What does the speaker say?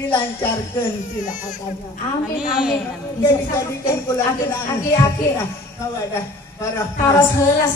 Dilancarkeun tina agama. Amin amin. Jadi dijadikan kula Aki aki aki. Mawadah warahmah. Taros heula.